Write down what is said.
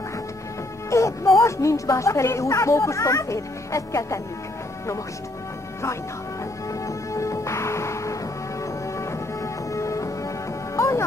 Épp most! Nincs másfelé út, Mókus szomszéd. Ezt kell tennünk. No most, rajta! Anya!